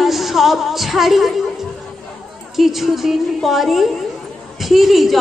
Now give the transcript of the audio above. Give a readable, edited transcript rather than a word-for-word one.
সব ছাড়ি, কিছুদিন পরে ফিরি।